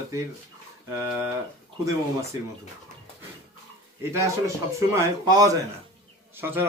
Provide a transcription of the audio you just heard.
জাতির খুদে মৌমাছির মধু। এটা আসলে সবসময় পাওয়া যায় না সচরাচর।